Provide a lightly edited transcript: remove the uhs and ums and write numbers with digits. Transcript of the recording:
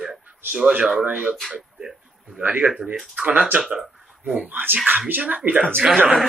そして、じゃあ危ないよとか言って、ありがとねとかなっちゃったら、もうマジ神じゃないみたいな時間じゃない。